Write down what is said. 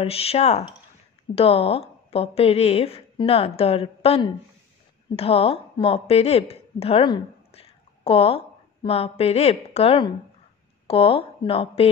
বর্ষা, দ পপেরেফ ন দর্পণ, ধ মপেরেপ ধর্ম, ক মপেরেপ কর্ম, ক ন।